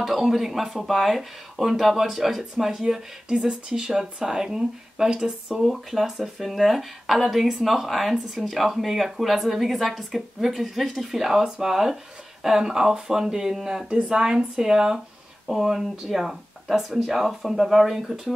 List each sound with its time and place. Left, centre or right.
0.0 s speech: centre
13.8 s speech: right